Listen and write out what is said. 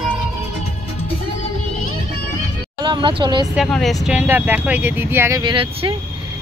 চলো আমরা চলে এসেছি এখন রেস্টুরেন্ট। আর দেখো এই যে দিদি আগে বেরোচ্ছে।